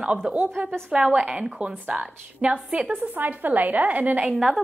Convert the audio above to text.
Of the all-purpose flour and cornstarch. Now set this aside for later, and in another